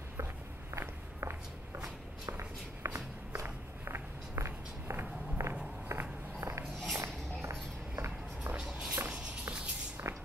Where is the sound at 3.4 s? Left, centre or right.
Right.